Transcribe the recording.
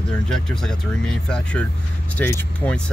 Their injectors, I got the remanufactured stage